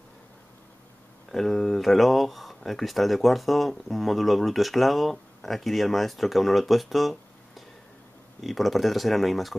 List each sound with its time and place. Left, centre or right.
1.3 s speech: centre